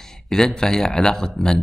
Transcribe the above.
إذن فهي علاقة من؟